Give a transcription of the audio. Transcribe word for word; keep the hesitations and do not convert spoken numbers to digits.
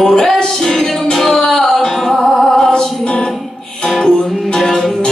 모래시계는 말하지 운명은.